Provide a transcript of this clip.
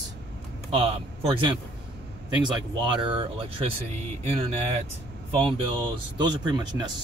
For example, things like water, electricity, internet, phone bills, those are pretty much necessary.